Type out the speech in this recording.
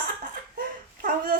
다 묻었어.